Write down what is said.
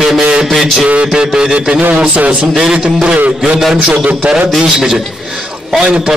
MHP, CHP, BDP ne olursa olsun devletin buraya göndermiş olduğu para değişmeyecek. Aynı para.